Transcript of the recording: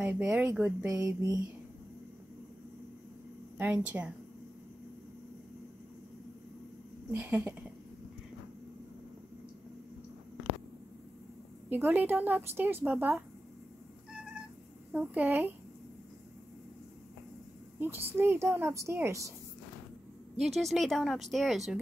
My very good baby. Aren't ya? You go lay down upstairs, Baba. Okay. You just lay down upstairs. You just lay down upstairs.